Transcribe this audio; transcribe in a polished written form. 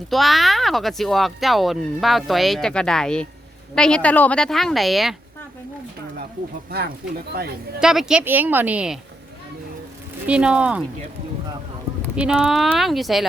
ตัวเขาก็สิออกเจ้าบ่าวต่อยเจ้ากระไดได้เฮ็ดตะโลมาแต่ทางใด นี่ล่ะผู้พับพางผู้เล็กไปนี่ เจ้าไปเก็บเองบ่นี่ พี่น้อง เก็บอยู่ครับผม พี่น้องอยู่ไสล่ะ